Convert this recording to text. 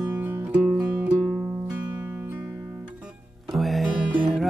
Where there